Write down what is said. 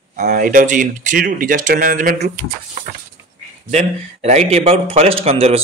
ଏଇଟା ହେଉଛି unit 3ରୁ, disaster ମ୍ୟାନେଜମେଣ୍ଟରୁ। Then write about forest conservation.